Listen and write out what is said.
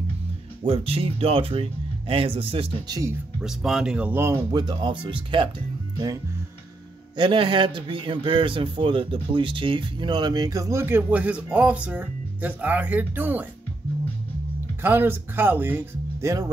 With Chief Daughtry and his assistant chief responding along with the officer's captain. Okay. And that had to be embarrassing for the police chief, you know what I mean? Because look at what his officer is out here doing. Connor's colleagues then